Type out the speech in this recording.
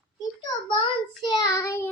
ઈ તો બંધ છે.